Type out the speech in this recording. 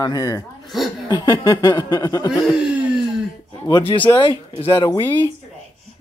Here. What'd you say? Is that a wee?